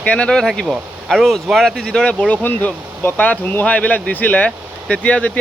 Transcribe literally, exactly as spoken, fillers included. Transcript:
কেনেদৰে থাকিব? আৰু যোৱা ৰাতি যিদৰে বৰষুণ, বতাহ, ধুমুহা এইবিলাক দিছিলে, তেতিয়া যেতিয়া।